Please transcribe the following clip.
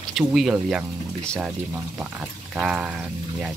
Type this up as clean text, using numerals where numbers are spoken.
Cuil yang bisa dimanfaatkan ya.